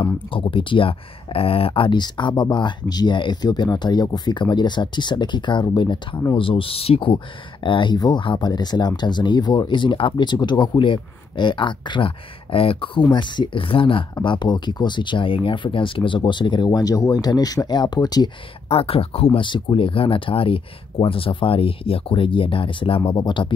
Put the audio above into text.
Kwa kupitia Addis Ababa njia ya Ethiopia, na wanatarajia kufika majira saa 9 dakika 45 za usiku hivyo hapa Dar es Salaam Tanzania. Hivyo hizi ni updates kutoka kule Accra, Kumasi Ghana, ambapo kikosi cha Young Africans kimeweza kuwasili katika uwanja huo International Airport Accra Kumasi kule Ghana, tayari kuanza safari ya kurejea Dar es Salaam ambapo.